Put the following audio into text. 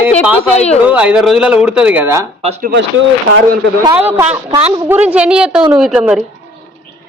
పాప ఇప్పుడు 5-6 రోజులలో ఉడుతుంది కదా, first first car కొనుక్కో. కాదు, కాన్పు గురించి ఎన్ని చేస్తావు నువ్వు ఇట్లా మరి?